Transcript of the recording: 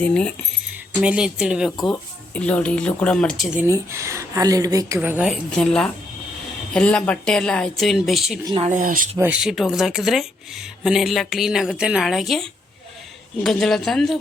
ಮೇಲೆ ಎತ್ತಿಡಬೇಕು. ಇಲ್ಲಿ ನೋಡಿ, ಇಲ್ಲೂ ಕೂಡ ಮಡಚಿದ್ದೀನಿ, ಅಲ್ಲಿ ಇಡಬೇಕು ಇವಾಗ ಇದನ್ನೆಲ್ಲ. ಎಲ್ಲ ಬಟ್ಟೆ ಎಲ್ಲ ಆಯಿತು. ಇನ್ನು ಬೆಡ್ಶೀಟ್ ನಾಳೆ ಅಷ್ಟು ಬೆಡ್ಶೀಟ್ ಒಗ್ದಾಕಿದ್ರೆ ಮನೆಯೆಲ್ಲ ಕ್ಲೀನ್ ಆಗುತ್ತೆ. ನಾಳೆಗೆ ಗಂಜಲ ತಂದು.